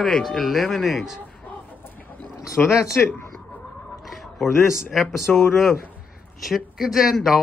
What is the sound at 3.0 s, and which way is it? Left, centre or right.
Speech, left.